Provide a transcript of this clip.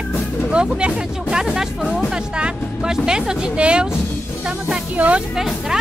Novo Mercantil Casa das Frutas, tá? Com as bênçãos de Deus. Estamos aqui hoje,